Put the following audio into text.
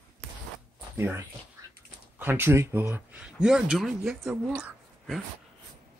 Yeah. Country. Yeah, Johnny, yeah, the war. Yeah.